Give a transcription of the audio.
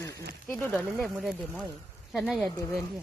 တ့ဒိၣ်ဒီးလဲၤလဲၤမူဒဲးဒဲးမးအံၤ, ဆၣ်နၤယၤဒဲးဝဲဒ်